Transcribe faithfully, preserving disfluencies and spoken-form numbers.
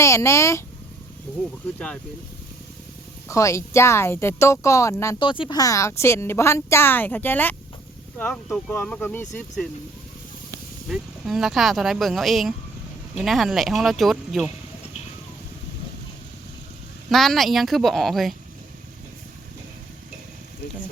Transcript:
แน่แน่ บ่ฮู้บ่คือจ่ายเป็น ข่อยจ่ายแต่โตก่อนนั่นโตสิบห้าเซนนี่บ่ทันจ่ายเข้าใจแล้ว อ้าวตัวก่อนมันก็มีสิบเซน อืมราคาเท่าไรเบิ่งเอาเอง อยู่ในหันแหละห้องเราจดอยู่นั่นน่ะอีหยังคือบ่ออกเลย เล็ก